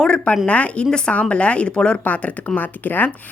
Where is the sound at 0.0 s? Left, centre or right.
Left.